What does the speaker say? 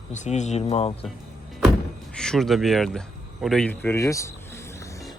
1826. Şurada bir yerde. Oraya gidip vereceğiz.